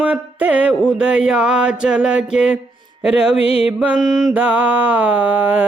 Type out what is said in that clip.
ಮತ್ತೆ ಉದಯಾಚಲಕ್ಕೆ ರವಿ ಬಂದ.